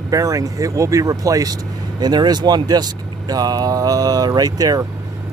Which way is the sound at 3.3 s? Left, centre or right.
Right.